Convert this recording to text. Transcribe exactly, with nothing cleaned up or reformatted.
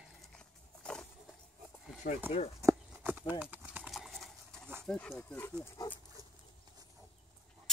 It's right there. I think. There's a fish right there too.